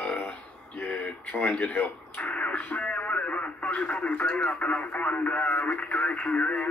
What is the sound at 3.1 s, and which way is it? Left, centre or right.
Radio, left.